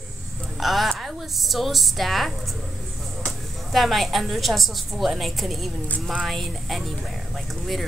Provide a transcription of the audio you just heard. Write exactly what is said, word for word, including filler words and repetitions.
Uh, I was so stacked that my ender chest was full and I couldn't even mine anywhere. Like, literally.